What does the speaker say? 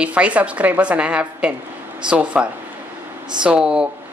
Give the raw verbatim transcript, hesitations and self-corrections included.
Five subscribers and I have ten so far. So.